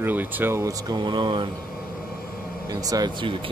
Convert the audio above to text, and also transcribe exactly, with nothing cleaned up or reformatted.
Really tell what's going on inside through the